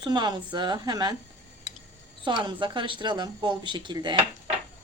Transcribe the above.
Sumağımızı hemen soğanımıza karıştıralım bol bir şekilde.